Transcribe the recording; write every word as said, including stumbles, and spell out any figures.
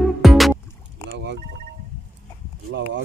الله أكبر، الله أكبر.